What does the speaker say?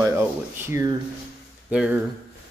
Outlet here, there.